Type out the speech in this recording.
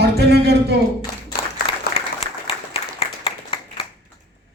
प्रार्थना करतो.